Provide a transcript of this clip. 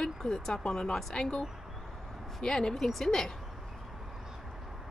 Because it's up on a nice angle. Yeah, and everything's in there.